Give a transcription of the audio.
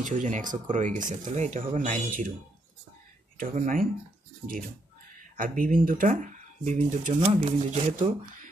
নিচেও যেন এক্স অক্ষ রয়ে গেছে, তাহলে এটা হবে 9 0, এটা হবে 9 0। আর বি বিন্দুটা, বি বিন্দুর জন্য, বি বিন্দু যেহেতু